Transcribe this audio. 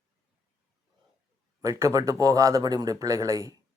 வெட்கப்பட்டு போகாதபடி உம்முடைய பிள்ளைகளை.